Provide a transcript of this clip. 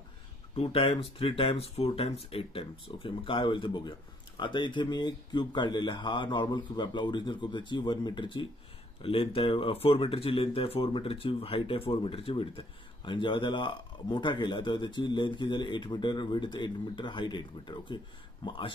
Two times, three times, four times, eight times. Okay, मग काय होईल ते बघूया. आता इथे मी एक क्यूब काढलेला आहे. हा नॉर्मल क्यूब आहे, आपला ओरिजिनल क्यूब. त्याची 1 मीटरची लेंथ आहे, 4 मीटरची लेंथ आहे, 4 मीटरची हाईट आहे, 4 मीटरची विड्थ आहे. आणि जेव्हा त्याला मोठा केला तेव्हा त्याची लेंथ किती झाली? 8 meter, width 8 meter, height 8 meter. Okay, मग अशा.